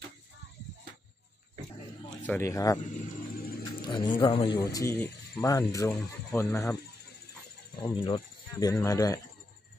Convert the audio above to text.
สวัสดีครับ อันนี้ก็มาอยู่ที่บ้านลุงพลนะครับ โอ้มีรถเบนซ์มาด้วย